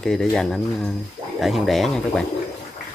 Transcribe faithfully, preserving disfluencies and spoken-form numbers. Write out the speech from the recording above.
Kia để dành ảnh để heo đẻ nha các bạn.